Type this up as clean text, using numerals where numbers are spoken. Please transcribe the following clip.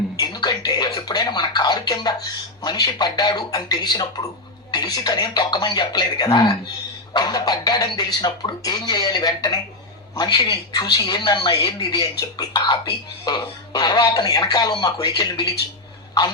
ఎందుకంటే ఎప్పుడైనా మన కారు కింద మనిషి పడ్డాడు అని తెలిసినప్పుడు, తెలిసి తనేం తొక్కమని చెప్పలేదు కదా, కింద పడ్డాడని తెలిసినప్పుడు ఏం చేయాలి? వెంటనే మనిషిని చూసి ఏందన్నా ఏంది ఇది అని చెప్పి ఆపి, తర్వాత వెనకాల ఉన్న వెహికల్ని పిలిచి.